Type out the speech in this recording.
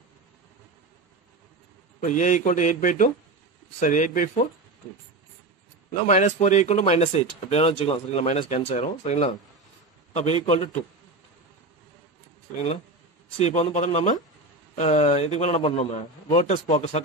இப்போ a equal to 8 by 2, சரி, 8 by 4 2 இல்லை minus 4 equal to minus 8 அப்படின்னா வச்சுக்கலாம், சரிங்களா? மைனஸ் கேன்சல் ஆயிரும், சரிங்களா? அப்போ equal to 2, சரிங்களா? சரி, இப்போ வந்து பார்த்தோம்னா நம்ம இதுக்கு மேலே என்ன பண்ணணும்? வேர்டெக்ஸ் ஃபோக்கஸாக.